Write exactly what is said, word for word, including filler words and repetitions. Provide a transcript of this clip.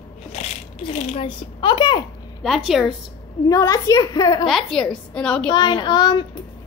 Guys. Okay. That's yours. No, that's your. That's yours. And I'll get Fine. my own. Um.